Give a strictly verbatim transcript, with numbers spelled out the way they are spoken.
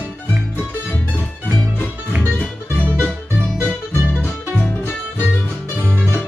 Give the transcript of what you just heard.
(no speech)